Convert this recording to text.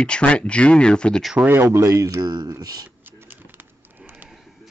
Trent Jr. for the Trailblazers.